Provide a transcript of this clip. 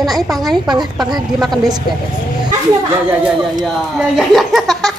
Enaknya pangai dimakan besok ya, guys. Ya. Ya.